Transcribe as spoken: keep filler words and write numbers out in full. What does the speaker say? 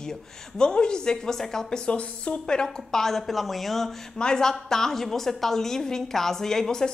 Vamos dizer que você é aquela pessoa super ocupada pela manhã, mas à tarde você tá livre em casa e aí você